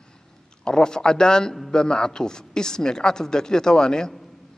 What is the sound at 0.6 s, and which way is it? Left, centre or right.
A man's voice, centre.